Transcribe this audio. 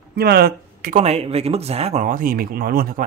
Nhưng mà cái con này về cái mức giá của nó thì mình cũng nói luôn cho các bạn.